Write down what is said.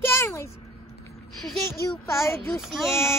Anyways, present you Father Jucian.